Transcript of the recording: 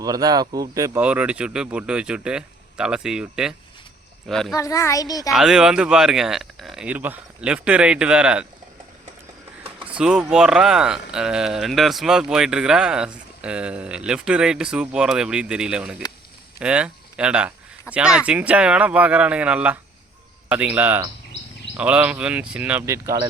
அப்புறம் தான் கூப்பிட்டு பவர் அடிச்சு விட்டு, பொட்டு வச்சு விட்டு, தலை சீவி விட்டு பாருங்க. அப்புறம் தான் ஐடி. அது வந்து பாருங்க, இருப்பா, லெஃப்ட்டு ரைட்டு வேற ஷூ போடுறான். 2 வருஷமாக போயிட்டுருக்குறான். Left right shoe போடுறது எப்படின்னு தெரியல அவனுக்கு. ஏண்டா, ஆனால் சிங்சாங் வேணால் பார்க்குறானுங்க நல்லா. பார்த்தீங்களா? அவ்வளோதான் ஃப்ரெண்ட்ஸ், சின்ன அப்டேட் காலையில்.